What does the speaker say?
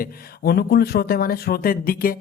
অনুকূল স্রোতে মানে স্রোতের দিকে।